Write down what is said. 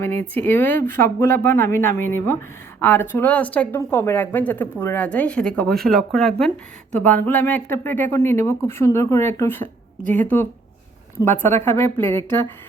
নিচ্ছি। এভাবে সবগুলা বান আমি নামিয়ে নিব। আর চুলার আঁচটা একদম কমে রাখবেন যাতে পুড়ে না যায়, সেদিকে অবশ্যই লক্ষ্য রাখবেন। তো বানগুলো আমি একটা প্লেট এখন নিয়ে নেবো খুব সুন্দর করে একটু, যেহেতু বাচ্চারা খাবে, প্লেট একটা।